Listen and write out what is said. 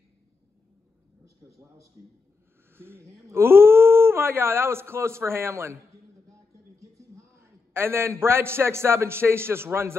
Ooh, my God, that was close for Hamlin. And then Brad checks up and Chase just runs